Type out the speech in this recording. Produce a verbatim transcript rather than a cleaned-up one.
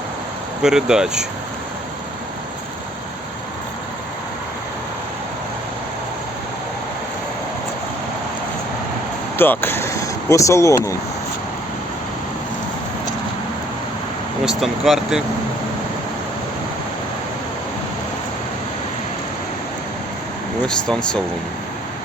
Передач. Так, по салону. Ось стан карти. Ось стан салону.